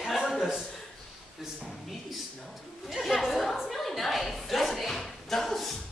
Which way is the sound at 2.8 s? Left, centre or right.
Centre.